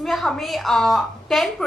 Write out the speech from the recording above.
में हमें 10।